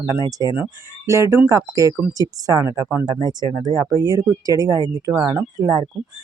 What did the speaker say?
കൊണ്ടുവന്ന് വെച്ചായിരുന്നു. ലഡുവും കപ്പ് കേക്കും ചിപ്സാണ് കേട്ടോ കൊണ്ടുവന്ന് വെച്ചേക്കണത്. അപ്പോൾ ഈ ഒരു കുറ്റിയടി കഴിഞ്ഞിട്ട് വേണം എല്ലാവർക്കും.